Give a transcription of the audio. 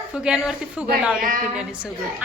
फुग्यांवरती फुगं लावलं पिल्याने सगळं.